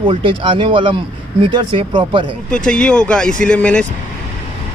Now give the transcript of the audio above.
Voltage आने वाला metre से प्रॉपर है। तो चाहिए होगा, इसीलिए मैंने।